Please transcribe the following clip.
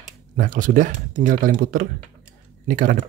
Nah, kalau sudah, tinggal kalian puter ini ke arah depan.